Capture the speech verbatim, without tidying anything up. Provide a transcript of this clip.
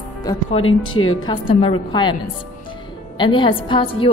according to customer requirements. And it has passed U.